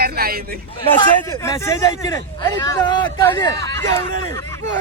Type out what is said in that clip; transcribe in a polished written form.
Message അയക്കണേ. എവിടെയാണ്?